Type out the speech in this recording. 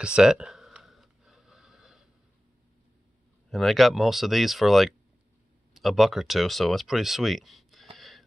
Cassette. And I got most of these for like a buck or two, so it's pretty sweet.